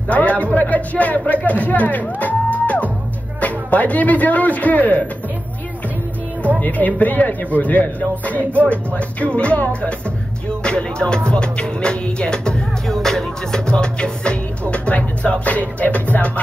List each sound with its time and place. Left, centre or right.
0.1 s music: left
0.6 s a man's voice: left
7.0 s speech: left
8.6 s music: left